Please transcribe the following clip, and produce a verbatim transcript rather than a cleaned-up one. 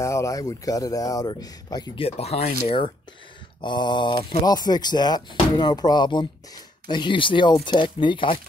Out, I would cut it out, or if I could get behind there. Uh, but I'll fix that, no problem. I use the old technique. I